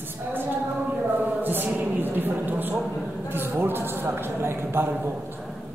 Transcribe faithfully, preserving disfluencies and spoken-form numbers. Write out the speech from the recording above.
The ceiling is different also. It is vaulted structure like a barrel vault.